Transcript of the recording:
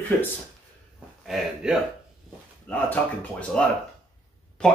Crisp. And yeah, a lot of talking points, a lot of